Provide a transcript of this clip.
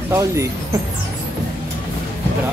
Togli.